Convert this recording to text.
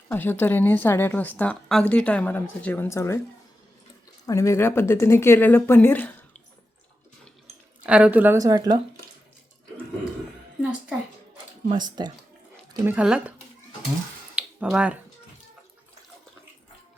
अशा तऱ्हेने 8:30 वाजता अगदी टायमात आमचं जेवण चालू आहे आणि वेगळ्या पद्धतीने केलेलं पनीर. अरे, तुला कसं वाटलं? मस्त आहे. मस्त आहे. तुम्ही खाल्लात पवार?